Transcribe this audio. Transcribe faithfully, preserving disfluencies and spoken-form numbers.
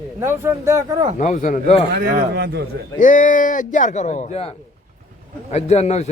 નવસો ને દસ કરો. નવસો ને દસ. એ અગિયાર કરો. અગિયાર, અગિયાર નવસો.